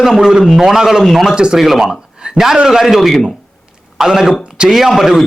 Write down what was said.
മുഴുവനും നുണകളും നുണച്ച സ്ത്രീകളുമാണ്. ഞാനൊരു കാര്യം ചോദിക്കുന്നു, അത് നിനക്ക് ചെയ്യാൻ പറ്റുമെങ്കിൽ.